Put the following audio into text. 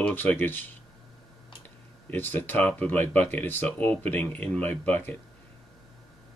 Looks like it's the top of my bucket. It's the opening in my bucket.